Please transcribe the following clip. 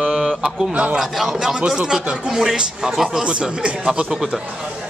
Acum nu, a fost făcută. Târgu Mureș. A fost făcută. A fost făcută.